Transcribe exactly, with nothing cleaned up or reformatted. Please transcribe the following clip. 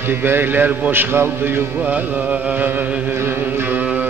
Beyler boş kaldı yuva.